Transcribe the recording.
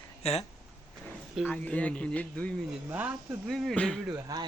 হ্যাঁ, আগে 1 minute 2 minute, মাত্র 2 মিনিটের ভিডিও। হ্যাঁ।